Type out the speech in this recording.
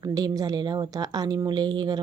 Dim झालेला होता आणि मुलेही गरम.